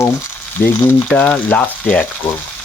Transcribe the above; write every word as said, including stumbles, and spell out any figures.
বেগুনটা লাস্টে অ্যাড করব।